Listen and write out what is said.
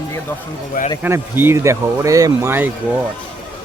দর্শন করবো। আর এখানে ভিড় দেখো, ওরে মাই গড।